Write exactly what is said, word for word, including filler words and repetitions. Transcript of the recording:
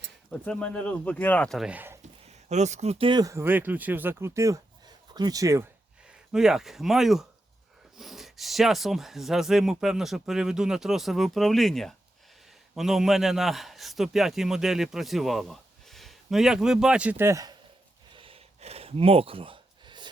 Оце в мене розблокіратори. Розкрутив, виключив, закрутив, включив. Ну як, маю з часом за зиму, певно, що переведу на тросове управління. Воно в мене на сто п'ятій моделі працювало. Ну, як ви бачите, мокро.